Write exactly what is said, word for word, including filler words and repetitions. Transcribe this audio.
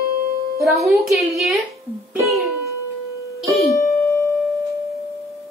रहूं के लिए बी ई।